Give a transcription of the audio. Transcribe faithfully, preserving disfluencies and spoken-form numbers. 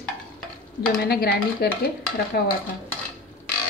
जो मैंने ग्राइंडिंग करके रखा हुआ था।